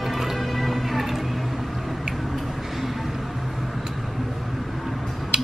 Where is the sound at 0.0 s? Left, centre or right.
Centre.